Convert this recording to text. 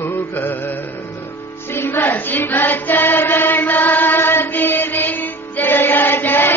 Shiva Shiva Charanagiri Jaya Jaya.